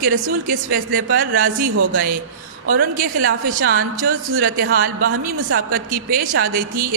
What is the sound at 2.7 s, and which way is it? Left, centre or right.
A woman's voice, right.